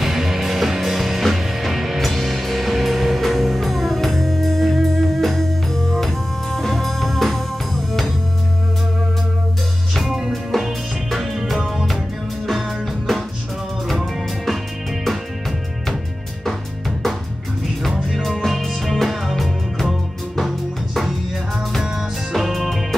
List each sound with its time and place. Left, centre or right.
0.0 s music: centre
10.1 s music: centre
17.8 s music: centre
22.3 s music: centre